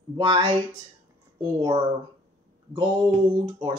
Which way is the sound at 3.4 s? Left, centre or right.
Right.